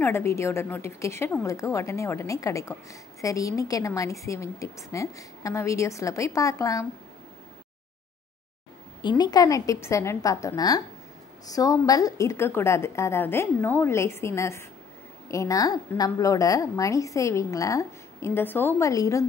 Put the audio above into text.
என்னோடய வீடியோட நோட்டிஃபிகேஷன் உங்களுக்கு உடனே உடனே கிடைக்கும். சரி, இன்றைக்கி என்ன மணி சேவிங் டிப்ஸ்னு நம்ம வீடியோஸில் போய் பார்க்கலாம். இன்றைக்கான டிப்ஸ் என்னென்னு பார்த்தோன்னா, சோம்பல் இருக்கக்கூடாது, அதாவது நோ லேசினஸ். ஏன்னா நம்மளோட மணி சேவிங்கில் இந்த சோம்பல்.